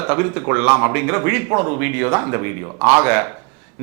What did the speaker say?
தவிர்த்து கொள்ளலாம் அப்படிங்கிற விழிப்புணர்வு வீடியோ தான் இந்த வீடியோ. ஆக.